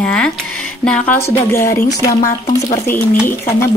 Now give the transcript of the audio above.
Nah, kalau sudah garing, sudah matang seperti ini, ikannya.